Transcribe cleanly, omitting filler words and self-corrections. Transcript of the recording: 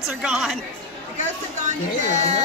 Are gone. The ghosts have gone to bed.